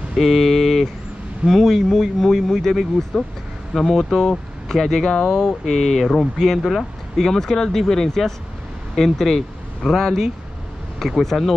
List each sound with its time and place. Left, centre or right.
0.2 s speech: centre
3.1 s speech: centre
5.1 s speech: centre
5.5 s speech: centre